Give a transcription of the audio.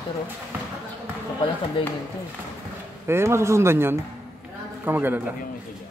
Pero, ito palang sablay nito. Eh, masusundan yun. Huwag ka mag-alala.